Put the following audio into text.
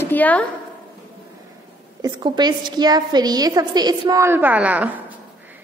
किया, इसको पेस्ट किया, फिर ये सबसे स्मॉल वाला।